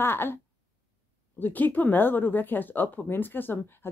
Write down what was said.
Du kan kigge på mad, hvor du er ved at kaste op på mennesker, som har.